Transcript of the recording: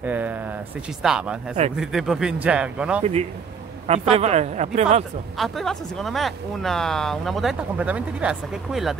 Se ci stava, adesso ecco. Dite proprio in gergo, no? Quindi ha prevalso secondo me una modalità completamente diversa, che è quella.